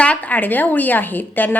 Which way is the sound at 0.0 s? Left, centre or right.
Centre.